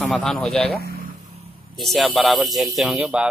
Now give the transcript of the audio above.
समाधान हो जाएगा, जिसे आप बराबर झेलते होंगे।